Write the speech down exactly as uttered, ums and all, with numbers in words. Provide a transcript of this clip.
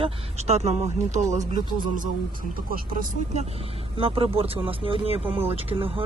Штатна магнітола з блютузом, з ауксом також присутня. На приборці у нас ні однієї помилочки не горить.